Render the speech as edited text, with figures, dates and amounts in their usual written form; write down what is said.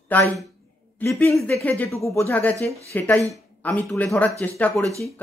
তাই ক্লিপিংস দেখে যেটুকু বোঝা গেছে সেটাই আমি তুলে ধরার চেষ্টা করেছি।